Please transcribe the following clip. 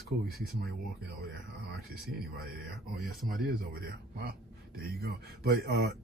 Cool. You see somebody walking over there. I don't actually see anybody there. Oh yeah, somebody is over there. Wow. There you go. But